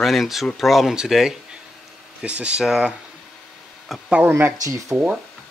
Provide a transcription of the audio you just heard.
Ran into a problem today. This is a PowerMac G4.